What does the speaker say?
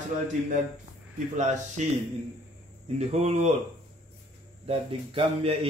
Natural thing that people are seeing in the whole world, that the Gambia.